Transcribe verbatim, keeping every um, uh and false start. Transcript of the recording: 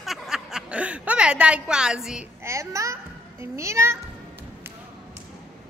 Vabbè, dai, quasi. Emma, Emmina.